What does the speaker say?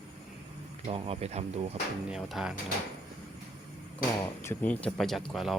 ลองเอาไปทำดูครับเป็นแนวทางนะครับ ก็ชุดนี้จะประหยัดกว่าเรา